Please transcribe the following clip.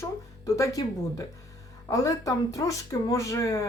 То так і буде. Але там трошки може.